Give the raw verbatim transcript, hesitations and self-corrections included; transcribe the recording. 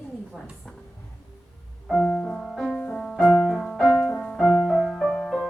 Вальс.